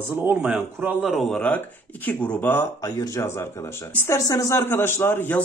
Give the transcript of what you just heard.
Yazılı olmayan kurallar olarak iki gruba ayıracağız arkadaşlar. İsterseniz arkadaşlar yazılı